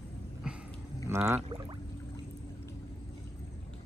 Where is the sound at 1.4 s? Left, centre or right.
Right.